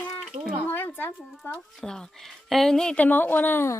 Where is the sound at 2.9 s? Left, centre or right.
Left.